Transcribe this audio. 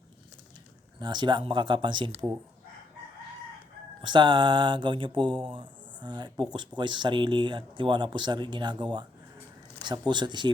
Na sila ang makakapansin po. Basta gawin nyo po, focus po kayo sa sarili at tiwala po sa ginagawa. Sa puso at isip.